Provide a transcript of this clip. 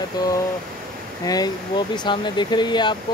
तो वो भी सामने दिख रही है आपको।